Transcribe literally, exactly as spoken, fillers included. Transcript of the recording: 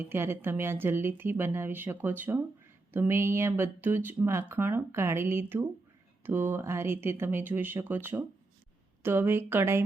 ત્યારે તમે આ જલ્દીથી બનાવી શકો છો. તો મેં અહીંયા બધું જ માખણ કાઢી લીધું. તો આ રીતે તમે જોઈ શકો છો. તો હવે કઢાઈ.